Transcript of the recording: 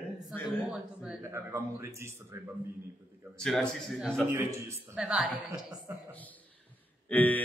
È stato molto bello. Avevamo un regista tra i bambini praticamente. C'era, sì, esatto. Un mini regista. Beh, vari registi. E